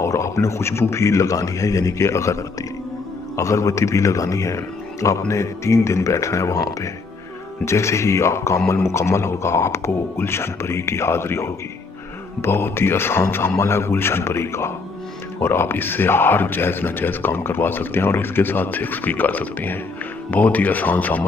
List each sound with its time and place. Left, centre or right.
0.0 s a man's voice: left
3.3 s a man's voice: left